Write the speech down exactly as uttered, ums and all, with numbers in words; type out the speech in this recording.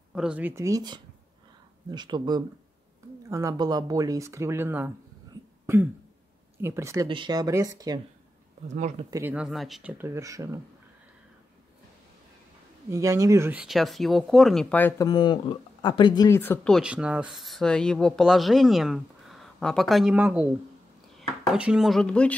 Разветвить, чтобы она была более искривлена. И при следующей обрезке, возможно, переназначить эту вершину. Я не вижу сейчас его корни, поэтому определиться точно с его положением пока не могу. Очень может быть,